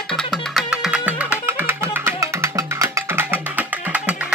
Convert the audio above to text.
(no speech)